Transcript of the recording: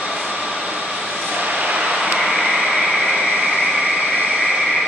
(no speech)